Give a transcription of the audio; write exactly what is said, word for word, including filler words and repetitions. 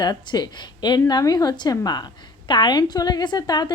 যাচ্ছে। এর নামই হচ্ছে মা। কারেন্ট চলে গেছে তাড়াতাড়ি।